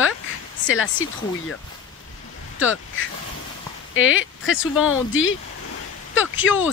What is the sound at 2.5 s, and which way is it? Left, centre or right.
Speech, left.